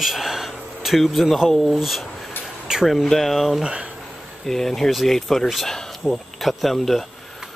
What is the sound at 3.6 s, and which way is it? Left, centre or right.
Speech, right.